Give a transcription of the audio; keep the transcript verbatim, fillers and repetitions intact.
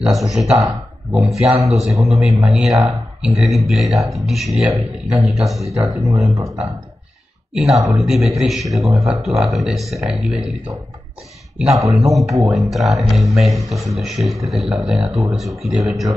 La società, gonfiando secondo me in maniera incredibile i dati, dice di avere. In ogni caso si tratta di un numero importante. Il Napoli deve crescere come fatturato ed essere ai livelli top. Il Napoli non può entrare nel merito sulle scelte dell'allenatore, su chi deve giocare.